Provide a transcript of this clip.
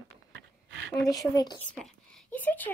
Mas deixa eu ver aqui, espera. E se eu tirar